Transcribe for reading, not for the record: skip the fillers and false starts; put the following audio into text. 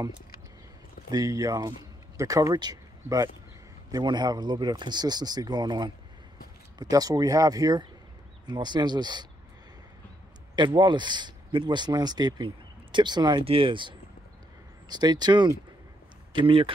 the coverage, but they want to have a little bit of consistency going on. But that's what we have here in Los Angeles. Ed Wallace, Midwest Landscaping, tips and ideas. Stay tuned. Give me your